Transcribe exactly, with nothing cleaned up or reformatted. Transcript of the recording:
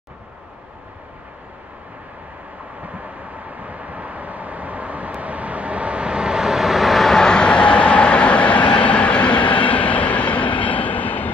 (no speech)